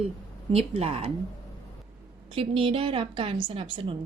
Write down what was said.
งิบหลาน คลิปนี้ได้รับการสนับสนุน